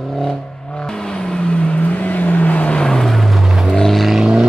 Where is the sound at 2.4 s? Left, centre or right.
Left.